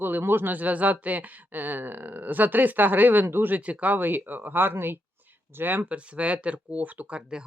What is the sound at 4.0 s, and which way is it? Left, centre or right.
Speech, right.